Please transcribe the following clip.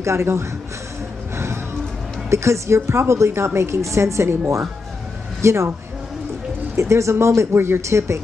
Got to go, because you're probably not making sense anymore. You know, there's a moment where you're tipping.